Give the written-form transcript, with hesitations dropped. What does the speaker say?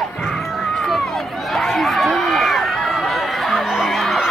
She's doing it.